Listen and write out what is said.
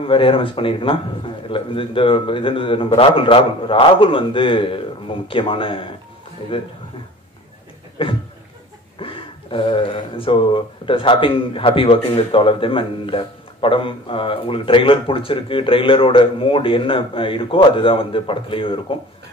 வேறு யாரும் மிஸ் பண்ணியிருக்குன்னா இல்லை. இந்த இது நம்ம ராகுல் வந்து ரொம்ப முக்கியமான இது. So it was happy working with all of them. And படம் உங்களுக்கு ட்ரெய்லர் பிடிச்சிருக்கு, ட்ரெய்லரோட மூட் என்ன இருக்கோ அதுதான் வந்து படத்துலையும் இருக்கும்.